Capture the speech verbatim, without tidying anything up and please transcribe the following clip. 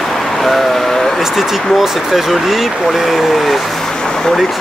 Euh, esthétiquement, c'est très joli pour les, pour les clients.